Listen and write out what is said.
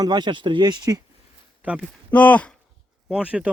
20, 40. Tam, no, łącznie to.